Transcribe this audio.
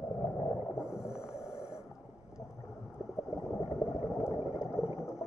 (no speech)